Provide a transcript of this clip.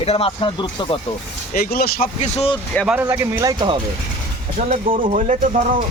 এটার মাঝখানে দূরত্ব কত, এইগুলো সব কিছু এভারেজ আগে মিলাইতে হবে। আসলে গরু হইলে তো ধরো।